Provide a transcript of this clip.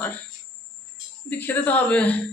কিন্তু খেতে তো হবে।